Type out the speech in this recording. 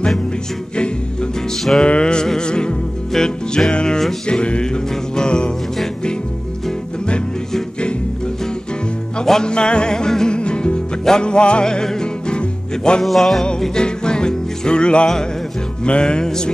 Memories you gave me. Serve it generously with love. You can't beat the memories you gave me. One man, one wife, one love, through life,